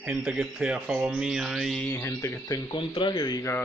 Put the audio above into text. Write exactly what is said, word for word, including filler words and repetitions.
Gente que esté a favor mía y gente que esté en contra, que diga.